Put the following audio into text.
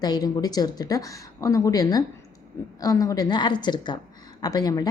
തൈരും കൂടി ചേർത്തിട്ട് ഒന്നും കൂടി ഒന്ന് അരച്ചെടുക്കാം. അപ്പോൾ നമ്മളുടെ